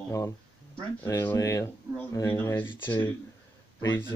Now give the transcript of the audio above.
1, Brentford 4, Rotherham United 2, Brighton.